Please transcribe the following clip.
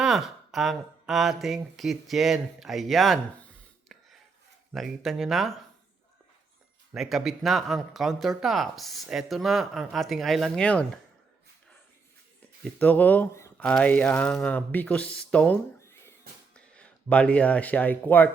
Ang ating kitchen. Ayan. Nakita nyo na? Naikabit na ang countertops. Ito na ang ating island ngayon. Ito ay ang Vico Stone. Bali, siya ay quartz.